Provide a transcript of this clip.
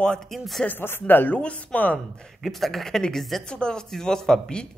Inzest, was ist denn da los, Mann? Gibt's da gar keine Gesetze oder was, die sowas verbieten?